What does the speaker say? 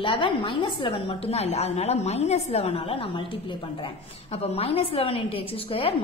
11 minus 11 மட்டும்தான் இல்லை, அதனால மைனஸ் 11ஆல நான் மல்டிப்ளை பண்றேன். அப்ப minus 11 into x square.